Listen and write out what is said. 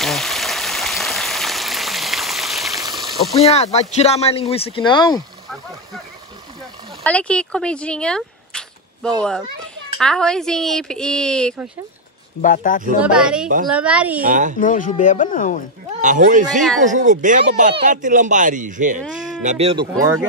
Ô, cunhado, vai tirar mais linguiça aqui não? Olha aqui, comidinha boa. Arrozinho e como chama? Batata e lambari. Lambari. Ah. Não, jubeba não, hein. Arrozinho com jurubeba, batata e lambari, gente. Na beira do corgo.